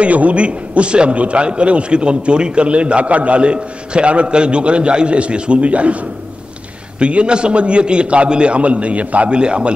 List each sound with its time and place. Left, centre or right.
0.0 s a man's voice: right